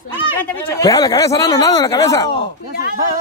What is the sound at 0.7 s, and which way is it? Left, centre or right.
Speech, centre.